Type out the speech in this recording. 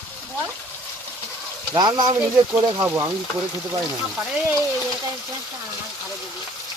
বল। রান্না আমি নিজে করে খাবো, আমি করে খেতে পারি না। ঘরে এটা। ঘরে দিবি।